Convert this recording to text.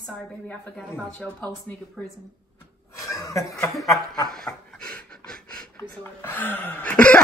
Sorry, baby, I forgot about your post-nigga prison. Disorder.